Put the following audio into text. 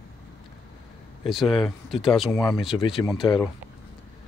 It's a 2001 Mitsubishi Montero.